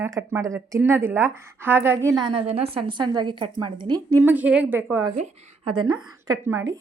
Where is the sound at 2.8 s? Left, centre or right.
Right.